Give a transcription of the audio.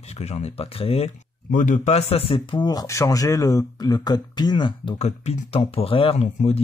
puisque j'en ai pas créé. Mot de passe, ça c'est pour changer le code PIN, donc code PIN temporaire, donc.